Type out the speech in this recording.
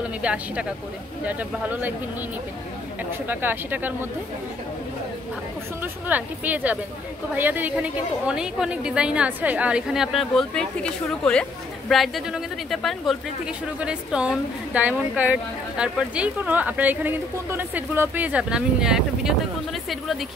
Maybe 80 টাকা করে। যেটা ভালো লাগবে নিয়ে নেবেন, 100 টাকা 80 টাকার মধ্যে খুব সুন্দর সুন্দর আংটি পেয়ে যাবেন। তো ভাইয়াদের এখানে কিন্তু অনেক অনেক ডিজাইন আছে। আর এখানে আপনারা গোল্ড প্লেট থেকে শুরু করে ব্রাইডদের জন্য কিন্তু নিতে পারেন, গোল্ড প্লেট থেকে শুরু করে stone, diamond cut, তারপর যেই কোনো আপনারা এখানে কিন্তু কুন্দনের সেটগুলো পেয়ে যাবেন। আমি একটা ভিডিওতে কুন্দনের সেটগুলো দেখি।